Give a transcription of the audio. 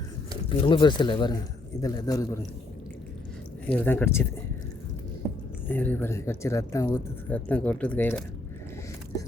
ரொம்ப பெருசு இல்லை பாருங்கள். இதில் ஏதோ இருக்கு பாருங்கள். இவர் தான் கடிச்சது. இவரு பாருங்கள், கடிச்சு ரத்தம் ஊற்றுது, ரத்தம் கொட்டுது கையில்.